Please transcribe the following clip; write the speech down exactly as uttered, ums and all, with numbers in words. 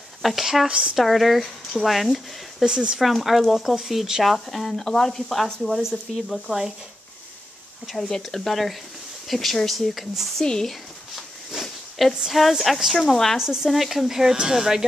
A calf starter blend. This is from our local feed shop, and a lot of people ask me, what does the feed look like? I try to get a better picture so you can see. It has extra molasses in it compared to regular.